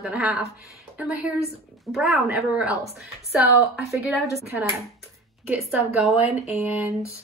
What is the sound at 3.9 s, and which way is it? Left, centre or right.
Speech, centre.